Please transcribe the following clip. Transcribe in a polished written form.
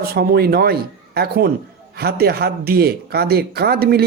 সময় নয়, এখন হাতে হাত দিয়ে কাঁধে কাঁধ মিলিয়ে।